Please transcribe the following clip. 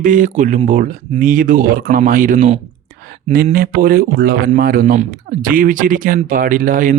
ദീപയെ കൊല്ലുമ്പോൾ നീ ഇത് ഓർക്കണമായിരുന്നു. നിന്നെപ്പോലെ ഉള്ളവന്മാരൊന്നും ജീവിച്ചിരിക്കാൻ പാടില്ല എന്ന്.